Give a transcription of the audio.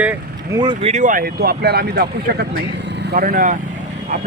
मूळ व्हिडिओ आहे तो आपल्याला आम्ही दाखवू शकत नाही, कारण.